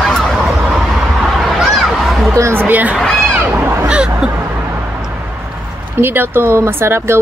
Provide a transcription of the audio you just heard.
Gusto ng sabihan. Hindi daw to masarap gawin.